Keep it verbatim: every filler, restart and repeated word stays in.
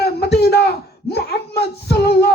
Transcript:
Medina Muhammad সাল্লাল্লাহু।